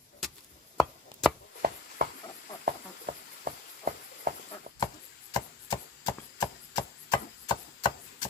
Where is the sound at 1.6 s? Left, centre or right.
Right.